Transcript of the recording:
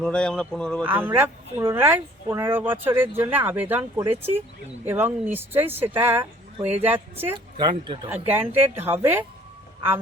পুনরায় আমরা 15 বছর। আমরা পুনরায় 15 বছরের জন্য আবেদন করেছি এবং নিশ্চয়ই সেটা হয়ে যাচ্ছে, গ্রান্টেড হবে।